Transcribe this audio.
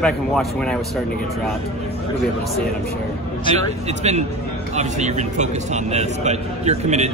Back and watch when I was starting to get dropped. You'll be able to see it, I'm sure. It's been, obviously you've been focused on this, but you're committed.